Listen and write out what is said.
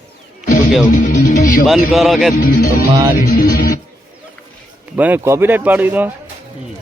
શું કેવું? બંધ કરો કે તમારી બંધ કોપીરાઇટ પાડવી તો.